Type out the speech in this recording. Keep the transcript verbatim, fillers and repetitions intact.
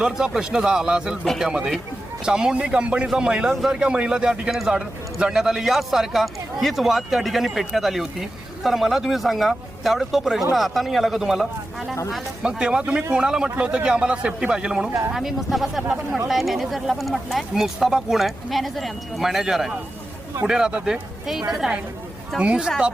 कूलरचा प्रश्न झाला असेल डोक्यामध्ये, चामुंडी कंपनीचा महिलांसारख्या महिला त्या ठिकाणी जाड जडण्यात आली, याचसारखा हीच वाद त्या ठिकाणी पेटण्यात आली होती. तर मला तुम्ही सांगा, त्यावेळेस तो प्रश्न आता नाही आला का तुम्हाला? मग तेव्हा तुम्ही कोणाला म्हटलं होतं की आम्हाला सेफ्टी पाहिजे म्हणून? आम्ही मुस्ताफा सरला पण म्हटलंय, मॅनेजरला पण म्हटलंय. मुस्ताफा कोण आहे? मॅनेजर आहे आमचे. मॅनेजर आहे. कुठे राहतात ते? ते इथंच राहील. मुस्ताफा.